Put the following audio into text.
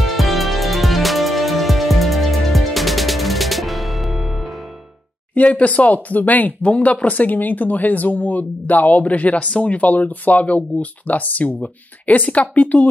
E aí pessoal, tudo bem? Vamos dar prosseguimento no resumo da obra Geração de Valor do Flávio Augusto da Silva. Esse capítulo